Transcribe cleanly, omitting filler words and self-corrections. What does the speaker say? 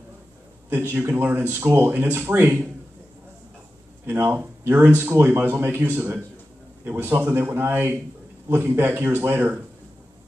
That you can learn in school, and it's free. You know, you're in school, you might as well make use of it. It was something that when I, looking back years later,